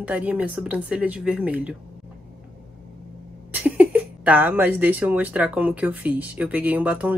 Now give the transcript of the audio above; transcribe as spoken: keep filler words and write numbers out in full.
Pintaria minha sobrancelha de vermelho. Tá, mas deixa eu mostrar como que eu fiz. Eu peguei um batom.